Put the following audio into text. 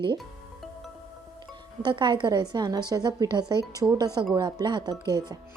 आता काय करायचं आहे, अनारशाचा पिठाचा एक छोटासा गोळा आपल्या हातात घ्यायचा.